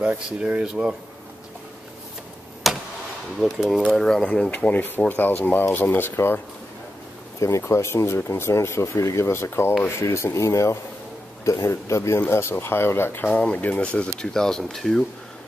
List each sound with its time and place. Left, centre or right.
0.4 s speech: centre
2.6 s a sound: centre
3.3 s speech: centre
3.9 s speech: centre; by 6.4 s left
7.3 s speech: left
13.3 s speech: centre